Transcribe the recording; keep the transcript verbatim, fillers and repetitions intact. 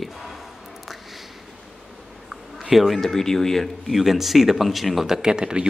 Here in the video here you can see the puncturing of the catheter.